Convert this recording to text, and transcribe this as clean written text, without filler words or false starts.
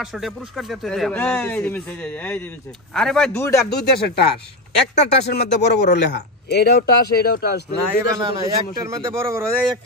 500 টাকা পুরস্কার দিতে। এই যে মিলছে, এই যে মিলছে। আরে ভাই, দুইটা দুই দেশের টাস, একটা টাসের মধ্যে বড় বড় লেখা। এটাও টাস, এটাও টাস। না, এবার না, না, একটার মধ্যে বড় বড়। এই।